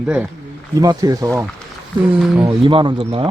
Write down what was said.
이마트에서 2만 원 줬나요?